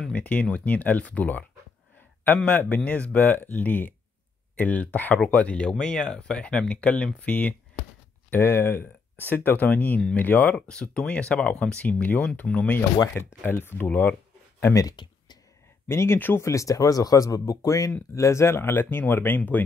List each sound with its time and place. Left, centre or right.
0.1 s speech: left
8.4 s speech: left
10.7 s speech: centre
13.5 s speech: left
14.7 s speech: left
15.9 s speech: left
16.2 s speech: left
16.4 s speech: left